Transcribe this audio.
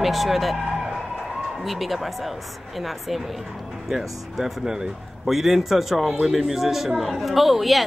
Make sure that we big up ourselves in that same way. Yes, definitely. But you didn't touch on women musician though. Oh, yes.